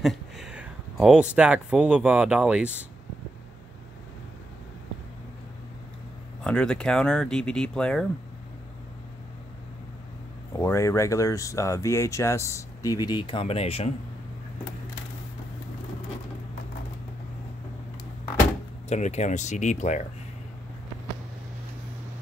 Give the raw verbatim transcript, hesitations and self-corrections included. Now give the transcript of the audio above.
A whole stack full of uh, dollies. Under the counter D V D player, or a regular uh, V H S D V D combination. It's under the counter C D player.